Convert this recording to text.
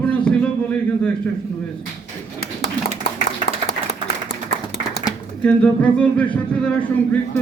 ছিল বলেই কিন্তু এক্সটেনশন হয়েছে, কিন্তু প্রকল্পের সাথে যারা সম্পৃক্ত।